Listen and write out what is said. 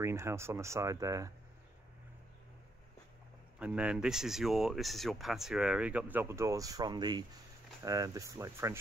Greenhouse on the side there. And then this is your patio area. You got the double doors from the like French